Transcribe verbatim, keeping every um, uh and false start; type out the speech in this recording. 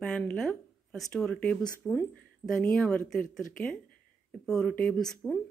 பேனில் ஃபஸ்ட்டு ஒரு table spoon தனியாக வறுத்து எடுத்திருக்கேன். இப்போ ஒரு டேபிள் ஸ்பூன்.